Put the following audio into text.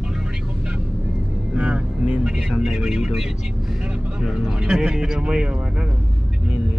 Main किसान दाईको हिरो। Main hero मै हो भन न। मेन।